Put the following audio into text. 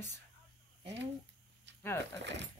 Oh, okay.